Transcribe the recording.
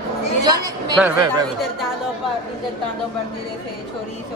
Yo Ve. Intentando partir ese chorizo.